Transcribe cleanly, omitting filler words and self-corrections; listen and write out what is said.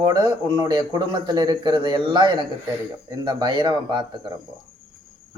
உன்னுடைய குடும்பத்தில் இருக்கிறது எல்லாம் எனக்கு தெரியும். இந்த பைரவன் பார்த்துக்கிறப்போ.